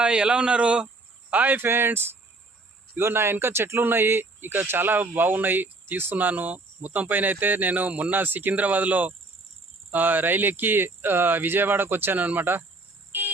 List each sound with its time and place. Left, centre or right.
0.0 s a man's voice: centre
1.3 s speech: right
13.1 s a sound: right